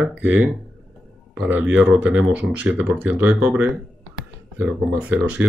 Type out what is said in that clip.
Que para el hierro tenemos un 7% de cobre, 0,07.